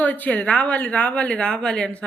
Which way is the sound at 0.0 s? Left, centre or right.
Left.